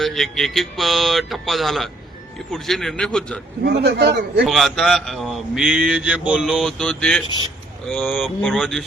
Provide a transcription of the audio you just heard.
एक एक एक टप्पा झाला की पुढचे निर्णय होत जातात. मग आता मी जे बोललो होतो ते परवा दिवशी.